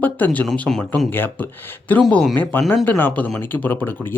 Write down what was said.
55 நிமிஷம் மட்டும் கேப்பு. திரும்பவுமே 12:40 மணிக்கு புறப்படக்கூடிய.